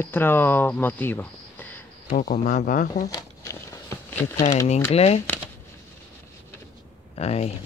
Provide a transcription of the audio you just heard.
Nuestro motivo. Un poco más bajo, que está en inglés. Ahí.